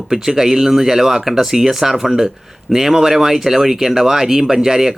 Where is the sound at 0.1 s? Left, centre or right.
Centre.